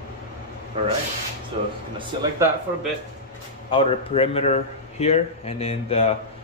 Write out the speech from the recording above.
All right, so it's gonna sit like that for a bit. Outer perimeter here, and then the